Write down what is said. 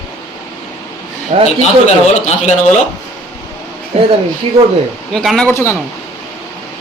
হ্যাঁ, কি করবে? কাঁদছো কেন বলো, কাঁদছো কেন বলো? এই তামিম, কি করবে? তুমি কান্না করছো কেন?